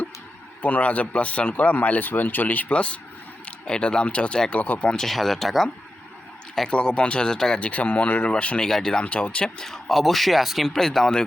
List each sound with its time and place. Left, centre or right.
0.6 s a man's voice: left
5.0 s speech: centre
6.7 s speech: centre
7.6 s speech: left
8.6 s speech: centre
9.6 s speech: centre